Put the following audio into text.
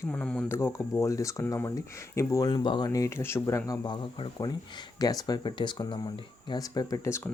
మనం ముందుగా ఒక బౌల్ తీసుకుందామండి. ఈ బౌల్ని బాగా నీట్గా శుభ్రంగా బాగా కడుక్కొని గ్యాస్ పై పెట్టేసుకుందామండి. గ్యాస్ పై పెట్టేసుకున్న.